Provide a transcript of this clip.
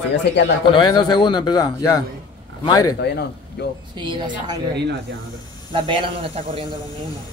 Yo sé que andas Cuando vayan 2 segundos, empezá, ya. Mayre. Todavía no, yo. Sí, la sangre. Las venas no le está corriendo lo mismo.